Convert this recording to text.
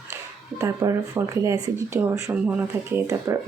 তারপর ফল খেলে অ্যাসিডিটি হওয়ার সম্ভাবনা থাকে। তারপর।